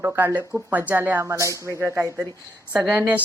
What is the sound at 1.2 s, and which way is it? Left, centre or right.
Speech, right.